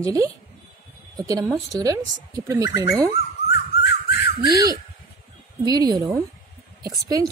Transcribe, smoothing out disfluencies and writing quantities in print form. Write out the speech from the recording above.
అంజలి. ఓకేనమ్మా స్టూడెంట్స్, ఇప్పుడు మీకు నేను ఈ వీడియోలో ఎక్స్ప్లెయిన్